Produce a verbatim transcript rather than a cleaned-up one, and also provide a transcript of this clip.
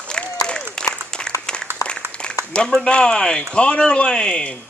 Number nine, Connor Lane.